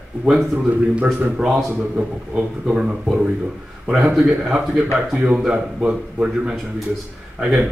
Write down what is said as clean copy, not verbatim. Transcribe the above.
Went through the reimbursement process of the government of Puerto Rico. But I have to get back to you on that, what you mentioned, because again,